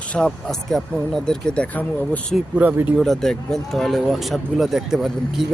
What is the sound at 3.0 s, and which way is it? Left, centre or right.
Speech, centre.